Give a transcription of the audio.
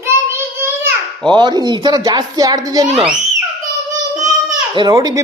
ಓ, ನೀನು ಈ ಥರ ಜಾಸ್ತಿ ಆಡ್ತಿದ್ಯಾ ನೀನು? ಏ, ರೌಡಿ.